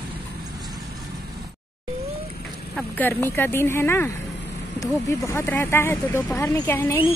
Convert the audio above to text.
अब गर्मी का दिन है ना, धूप भी बहुत रहता है, तो दोपहर में क्या है नहीं।